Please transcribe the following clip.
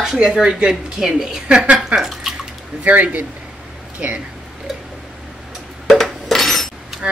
Actually a very good candy. Very good candy.